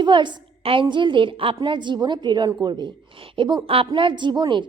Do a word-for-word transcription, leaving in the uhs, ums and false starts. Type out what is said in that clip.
Universe অ্যাঞ্জেলদের আপনার জীবনে প্রেরণ করবে এবং আপনার জীবনের।